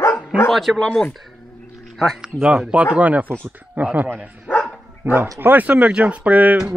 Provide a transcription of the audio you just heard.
Facem la mont. Hai. Da, 4 ani a făcut. 4 ani a făcut. Da. Hai să mergem spre